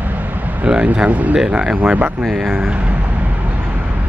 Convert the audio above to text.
Là anh Thắng cũng để lại ở ngoài Bắc này.